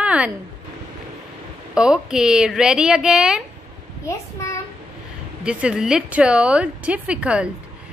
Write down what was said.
Okay, ready again? Yes, ma'am. This is little difficult.